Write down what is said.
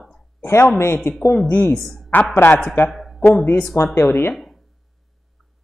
Realmente condiz, a prática condiz com a teoria?